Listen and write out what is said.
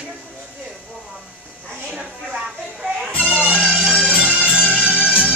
I made a few.